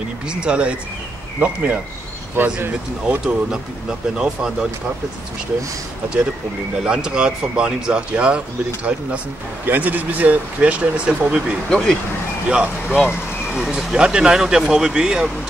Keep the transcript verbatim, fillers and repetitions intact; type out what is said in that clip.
Wenn die Biesenthaler jetzt noch mehr quasi mit dem Auto nach, nach Bernau fahren, da die Parkplätze zustellen, hat der das Problem. Der Landrat von Barnim sagt, ja, unbedingt halten lassen. Die Einzige, die es bisher querstellen, ist der V B B. Ja, ich. Ja. Ja. Gut. Wir hatten den Eindruck, der V B B,